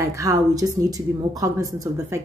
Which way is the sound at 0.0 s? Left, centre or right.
Centre.